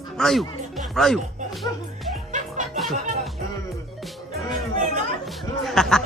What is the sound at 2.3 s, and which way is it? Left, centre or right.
Music, right.